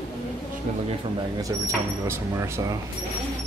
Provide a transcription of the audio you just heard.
She's been looking for magnets every time we go somewhere, so.